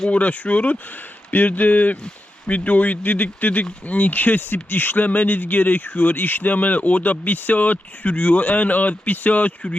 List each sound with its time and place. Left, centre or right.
0.1 s speech: left
5.0 s speech: left